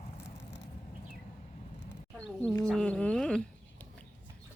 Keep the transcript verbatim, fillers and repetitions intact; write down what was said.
อืม